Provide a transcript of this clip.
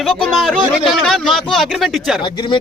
Shivakumar return గా మాకు agreement ఇచ్చారు.